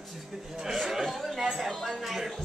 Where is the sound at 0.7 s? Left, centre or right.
Centre.